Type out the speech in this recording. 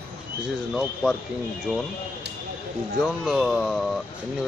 This is no parking zone. ఈ జోన్లో ఎన్ని